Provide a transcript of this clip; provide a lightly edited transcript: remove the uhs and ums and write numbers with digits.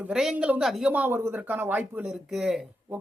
விரயங்கள் வந்து அதிகமாக வருவதற்கான வாய்ப்புகள் இருக்கு.